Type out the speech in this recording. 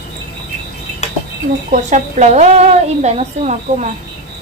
Nó cô sắp lỡ im lại nó xứ mà cô mà.